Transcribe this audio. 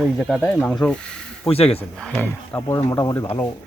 এই জায়গাটায় মাংস পচে গেছিল, তারপরে মোটামুটি ভালো।